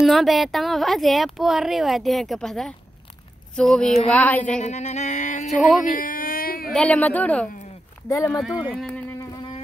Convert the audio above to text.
No, ve, está más fácil, es por arriba tiene que pasar. Subí, baja, subí. Dele más duro. Dele más duro.